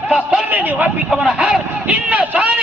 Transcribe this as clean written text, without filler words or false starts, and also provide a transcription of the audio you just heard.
ফাসাল্লি লিরাব্বিকা ওয়ানহার ইন্না।